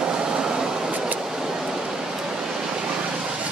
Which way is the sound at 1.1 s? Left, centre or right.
Centre.